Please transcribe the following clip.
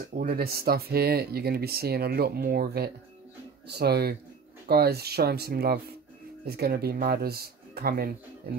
All of this stuff here, you're going to be seeing a lot more of it. So guys, show him some love. There's going to be matters coming in.